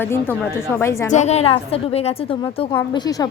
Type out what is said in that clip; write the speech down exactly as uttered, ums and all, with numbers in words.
দিন তোমরা তো সবাই জানো। জায়গায় রাস্তা ডুবে গেছে, তোমরা তো কম বেশি সব।